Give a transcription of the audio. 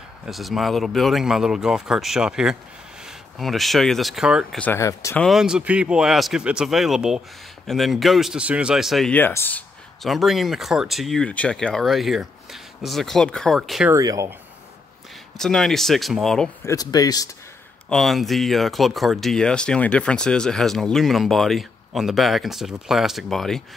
This is my little building, my little golf cart shop here. I want to show you this cart because I have tons of people ask if it's available and then ghost as soon as I say yes. So I'm bringing the cart to you to check out right here. This is a Club Car Karryall. It's a 96 model. It's based on the Club Car DS. The only difference is it has an aluminum body on the back instead of a plastic body.